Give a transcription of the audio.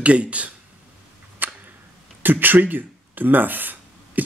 Gate to trig the math.